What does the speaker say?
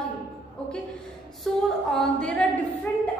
Okay, so there are different